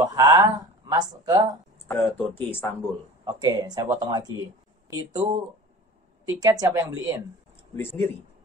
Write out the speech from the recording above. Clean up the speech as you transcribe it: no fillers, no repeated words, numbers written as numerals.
Doha, Mas ke Turki, Istanbul. Oke, saya potong lagi. Itu tiket siapa yang beliin? Beli sendiri.